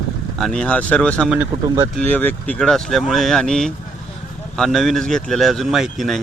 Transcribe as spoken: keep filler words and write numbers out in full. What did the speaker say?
आणि हा सर्वसामान्य कुटुंबातल्या व्यक्तीकडे असल्यामुळे आणि हा नवीनच घेतलेला आहे, अजून माहिती नाही.